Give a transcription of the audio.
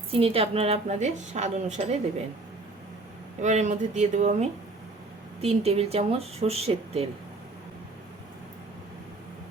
চিনিটা আপনারা আপনাদের স্বাদ অনুসারে দেবেন। এবার এর মধ্যে দিয়ে দেবো আমি 3 টেবিল চামচ সর্ষের তেল।